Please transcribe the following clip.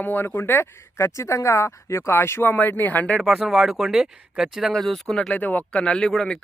అనుకుంటే ఖచ్చితంగా ఈ యొక్క అశ్వామైట్ని 100% వాడుకోండి. ఖచ్చితంగా చూసుకున్నట్లయితే ఒక్క నల్లి కూడా మీకు.